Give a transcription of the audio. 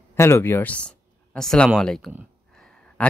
Hello viewers, আসসালামু আলাইকুম।